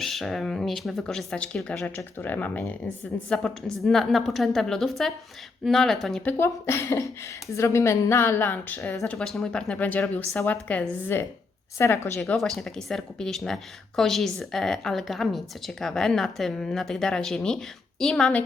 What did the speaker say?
Mieliśmy wykorzystać kilka rzeczy, które mamy napoczęte w lodówce, no ale to nie pykło. Zrobimy na lunch, znaczy właśnie mój partner będzie robił sałatkę z sera koziego. Właśnie taki ser kupiliśmy kozi z algami, co ciekawe, na tych darach ziemi. I mamy